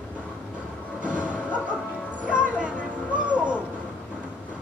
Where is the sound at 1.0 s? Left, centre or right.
Right.